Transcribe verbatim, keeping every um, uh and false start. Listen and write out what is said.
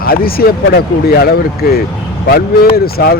அதிசயப்படக்கூடிய அளவிற்கு பல்வேறு சாதனை.